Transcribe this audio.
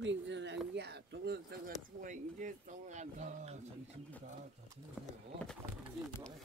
야, 동서가 죽어 이제 동안. 자, 자기 친구 다 챙기세요.